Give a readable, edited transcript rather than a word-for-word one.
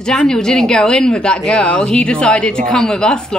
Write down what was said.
Daniel didn't go in with that girl. He decided to come with us.